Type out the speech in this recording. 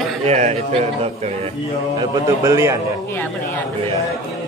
Ya, itu dokter ya. Betul belian ya. Iya, belian. Belian.